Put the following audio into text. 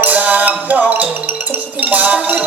ราบลง จะคิดถึงบ้างหรือ